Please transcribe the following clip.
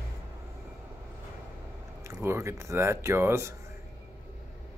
Look at that, guys.